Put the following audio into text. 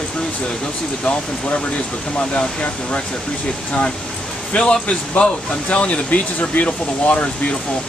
Cruz, go see the dolphins, whatever it is, but come on down. Captain Rex, I appreciate the time. Fill up his boat. I'm telling you, the beaches are beautiful. The water is beautiful.